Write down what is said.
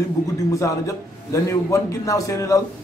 Bu guddi musaana jot dañuy won ginnaaw seeni lal.